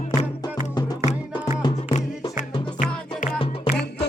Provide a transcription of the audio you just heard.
ఎంత దూరమైనా నిరీక్షణతో సాగెదా. ఎంత.